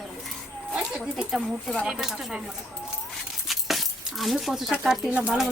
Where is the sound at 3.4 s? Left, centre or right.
Centre.